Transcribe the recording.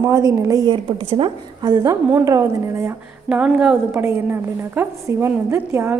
சமாதி நிலை ஏற்பட்டுச்சுன்னா அதுதான் மூன்றாவது நிலையாக. நான்காவது படை என்ன அப்படின்னாக்கா சிவன் வந்து தியாக.